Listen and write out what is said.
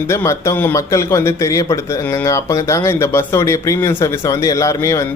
மற்றவங்க மக்களுக்கு வந்து தெரியப்படுத்துங்க. அப்போ தாங்க இந்த பஸ்ஸோடைய ப்ரீமியம் சர்வீஸை வந்து எல்லாருமே வந்து.